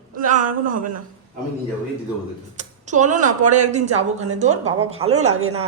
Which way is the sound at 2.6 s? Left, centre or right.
Right.